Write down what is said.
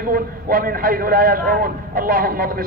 ومن حيث لا يشعرون. اللهم اطمس.